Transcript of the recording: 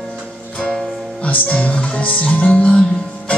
I still see the light.